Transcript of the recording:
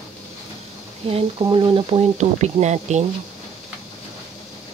Ayan, kumulo na po yung tubig natin.